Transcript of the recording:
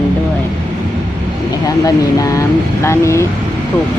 ด้วย นะคะบะหมี่น้ำร้านนี้ถูก